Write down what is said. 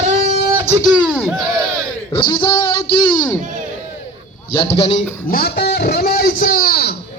महाराज की, जिजाऊ की. या ठिकाणी माता रमाईचा.